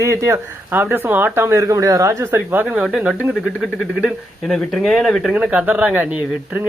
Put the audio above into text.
அப்படியே சும்மா ஆட்டாம இருக்க முடியாது. ராஜேஸ்வரிக்கு பார்க்கணுமே அப்படியே நடுங்குது, கிட்டு கிட்டு கிட்டு கிட்டு, என்ன விட்டுருங்க என்ன விட்டுருங்கன்னு கதறாங்க. நீ விட்டுருங்க.